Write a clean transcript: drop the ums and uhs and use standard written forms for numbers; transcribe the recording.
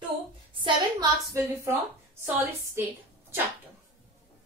2, 7 marks will be from solid state chapter.